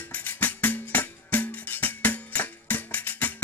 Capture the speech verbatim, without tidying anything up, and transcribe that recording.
(no speech)